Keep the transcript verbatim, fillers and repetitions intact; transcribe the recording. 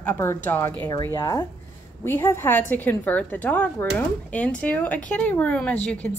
Upper dog area. We have had to convert the dog room into a kitty room, as you can